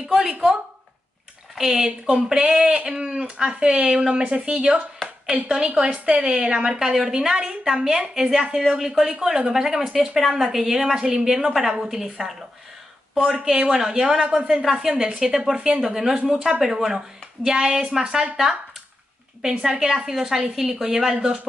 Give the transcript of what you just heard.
Glicólico, compré hace unos mesecillos el tónico este de la marca de Ordinary, también es de ácido glicólico, lo que pasa es que me estoy esperando a que llegue más el invierno para utilizarlo. Porque, bueno, lleva una concentración del 7%, que no es mucha, pero bueno, ya es más alta. Pensar que el ácido salicílico lleva el 2%